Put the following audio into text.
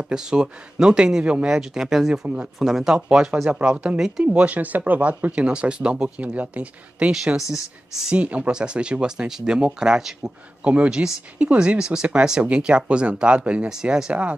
Pessoa não tem nível médio, tem apenas nível fundamental, pode fazer a prova também, tem boa chance de ser aprovado, porque não, só estudar um pouquinho ali, já tem chances sim, é um processo seletivo bastante democrático, como eu disse. Inclusive, se você conhece alguém que é aposentado pelo INSS, ah,